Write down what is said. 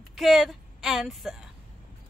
Good answer.